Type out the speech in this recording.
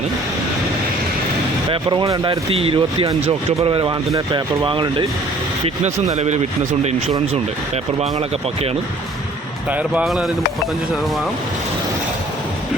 Paper ഭാഗങ്ങൾ 2025 October വരെ വാഹനത്തിന്റെ പേപ്പർ ഭാഗങ്ങളുണ്ട്. ഫിറ്റ്നസ് നിലവിൽ ഫിറ്റ്നസ് ഉണ്ട്, ഇൻഷുറൻസ് ഉണ്ട്. പേപ്പർ ഭാഗങ്ങളൊക്കെ പക്കയാണ്. ടയർ ഭാഗങ്ങൾ പറയുന്നത് 35%.